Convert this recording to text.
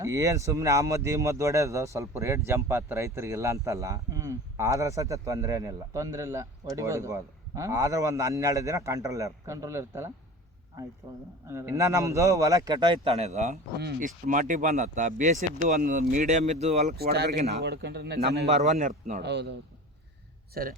ಏನು ಸುಮ್ಮನೆ ಆ ಮದ್ದು ಈ ಮದ್ದು ಹೊಡೆಯೋದು, ಸ್ವಲ್ಪ ರೇಟ್ ಜಂಪ್ ಆತ್ ರೈತರಿಗಿಲ್ಲ ಅಂತಲ್ಲ. ಆದ್ರೆ ಸತ್ಯ ತೊಂದರೆ ಏನಿಲ್ಲ. ತೊಂದ್ರೆ ಇಲ್ಲ, ಹೊಡಿಬೋದು. ಹೊಡಿಬೋದು. ಆದ್ರೆ ಒಂದು 12 ದಿನ ಕಂಟ್ರೋಲ್ ಇರ್ತದೆ. ಕಂಟ್ರೋಲ್ ಇರ್ತಲ್ಲ, ಆಯ್ತು. ಇನ್ನ ನಮ್ದು ಹೊಲ ಕೆಟ್ಟೋಯ್ತಾಣ ಇದು. ಇಷ್ಟು ಮಟ್ಟಿ ಬಂದತ್ತ ಬೇಸಿದ್ದು ಒಂದು ಮೀಡಿಯಮ್ ಇದ್ದು ಹೊಲಕ್ಕೆ ಹೊಡೆದ್ರಿಗಿನ ಹೊಡ್ಕೊಂಡ್ರೆ ನಂಬರ್ 1 ಇರ್ತ ನೋಡು. ಹೌದೌದು, ಸರಿ.